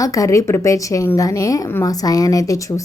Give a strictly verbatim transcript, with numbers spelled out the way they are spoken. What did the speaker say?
Curry prepare చేయంగానే మా సయాన్ అయితే చూసి.